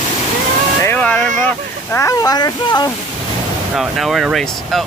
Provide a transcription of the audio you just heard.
Hey, waterfall. Waterfall. Oh, now we're in a race. Oh.